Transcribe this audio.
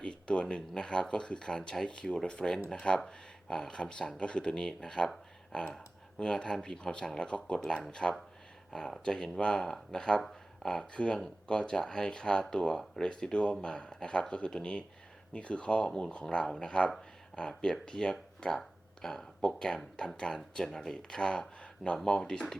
อีกตัวหนึ่งนะครับก็คือการใช้ Q reference นะครับคำสั่งก็คือตัวนี้นะครับ เมื่อท่านพิมพ์คำสั่งแล้วก็กด run ครับ จะเห็นว่านะครับเครื่องก็จะให้ค่าตัว residual มานะครับ ก็คือตัวนี้นี่คือข้อมูลของเรานะครับเปรียบเทียบกับโปรแกรมทำการ generate ค่า normal distribution.